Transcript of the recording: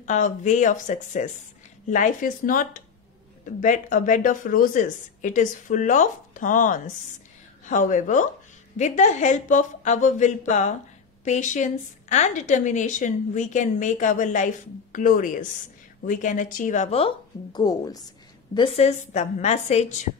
A way of success. Life is not a bed of roses. It is full of thorns. However, with the help of our willpower, patience and determination, we can make our life glorious. We can achieve our goals. This is the message.